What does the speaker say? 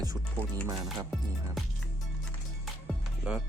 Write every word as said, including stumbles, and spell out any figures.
ชุดพวกนี้มานะครับนี่ครับ แล้ว